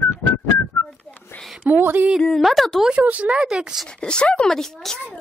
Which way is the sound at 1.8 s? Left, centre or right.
Right.